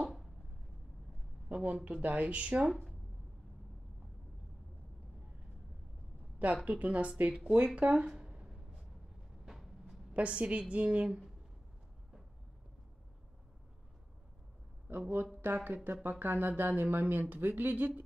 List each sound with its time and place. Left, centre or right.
1.5 s a woman's voice: right
6.4 s a woman's voice: right
8.2 s a sound: centre
9.5 s vehicle: centre
10.1 s a woman's voice: right
14.9 s speech: right